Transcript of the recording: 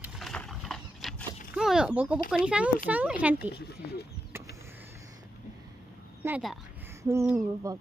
Oh, tengok pokok-pokok ni sangat, sangat cantik. Nak tak?